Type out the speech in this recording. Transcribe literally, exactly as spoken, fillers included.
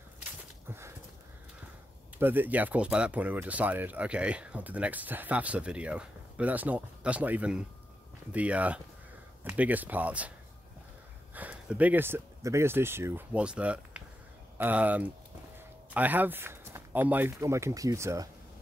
But the, yeah, of course, by that point I would have decided, okay, I'll do the next FAFSA video. But that's not that's not even the uh, the biggest part. The biggest the biggest issue was that um, I have on my on my computer.